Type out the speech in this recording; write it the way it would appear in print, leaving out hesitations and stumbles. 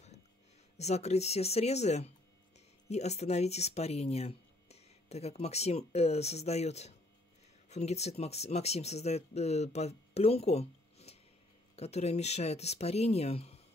Закрыть все срезы и остановить испарение. Так как Максим создает, фунгицид Максим создает пленку, которая мешает испарению.